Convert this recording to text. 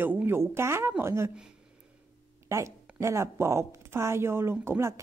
Dụ cá mọi người. Đây, đây là bột pha vô luôn, cũng là.